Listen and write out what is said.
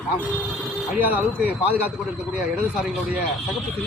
நாம் அழியாத அளவுக்கு பாதுகாத்துக் கொண்டிருக்கக்கூடிய இடதுசாரிகளுடைய சகப்பு.